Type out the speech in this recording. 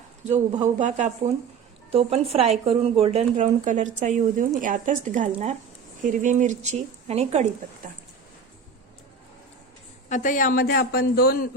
जो उभा उभा कापून तो पण फ्राय करून गोल्डन ब्राऊन कलरचा येऊ देऊन यातच घालणार. हिरवी मिरची आणि कढीपत्ता. आता यामध्ये आपण दोन